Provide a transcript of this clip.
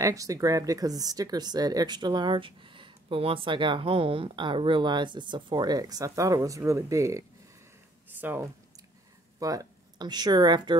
I actually grabbed it because the sticker said extra large, but once I got home, I realized it's a 4X. I thought it was really big. So, but I'm sure after